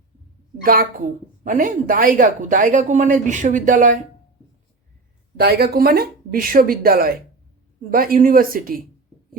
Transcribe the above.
গাকু মানে দাইগাকু, দাইগাকু মানে বিশ্ববিদ্যালয়, দাইগাকু মানে বিশ্ববিদ্যালয় বা ইউনিভার্সিটি।